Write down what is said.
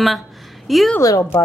You little bug.